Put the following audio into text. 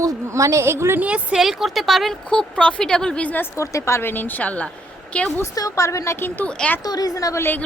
মানে এগুলো নিয়ে সেল করতে পারবেন, খুব প্রফিটেবল বিজনেস করতে পারবেন ইনশাল্লাহ। কেউ বুঝতেও পারবেন না কিন্তু এত রিজনেবল। এগুলো।